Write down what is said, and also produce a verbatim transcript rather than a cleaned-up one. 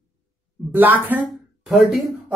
Black हैं thirteen.